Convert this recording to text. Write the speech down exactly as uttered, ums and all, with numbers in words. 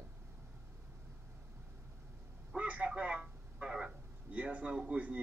Высоко. Ясно у кузни.